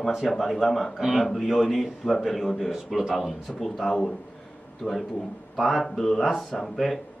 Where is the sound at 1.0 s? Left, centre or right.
Centre.